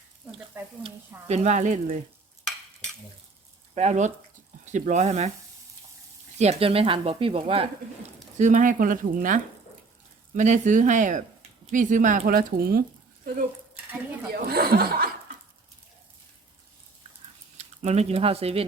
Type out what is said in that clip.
มันจะไปพรุ่งนี้เช้า เป็นว่าเล่นเลย ไปเอารถ10 ล้อใช่ไหมเสียบจนไม่ทันบอกพี่บอกว่า ซื้อมาให้คนละถุงนะ ไม่ได้ซื้อให้แบบพี่ซื้อมาคนละถุง สรุป อันนี้เดียว มันไม่กินข้าวเซเว่น